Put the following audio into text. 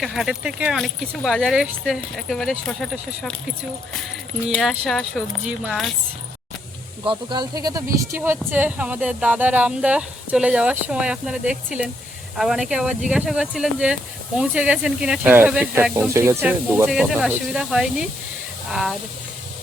হাটের থেকে অনেক কিছু বাজারে এসছে, একেবারে শশা টশা সব কিছু নিয়ে আসা, সবজি, মাছ। গতকাল থেকে তো বৃষ্টি হচ্ছে। আমাদের দাদা রামদা চলে যাওয়ার সময় আপনারা দেখছিলেন, আর অনেকে আবার জিজ্ঞাসা করছিলেন যে পৌঁছে গেছেন কিনা ঠিকভাবে। একদম ঠিকঠাক পৌঁছে গেছে, দুবার ঠিকঠাক পৌঁছে গেছেন, কথা হয়েছে। অসুবিধা হয়নি। আর